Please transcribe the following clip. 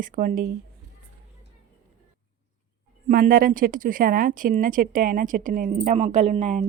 చేసుకోండి. మందారం చెట్టు చూసారా? చిన్న చెట్టు అయినా చెట్టు నిండా మొగ్గలు ఉన్నాయండి.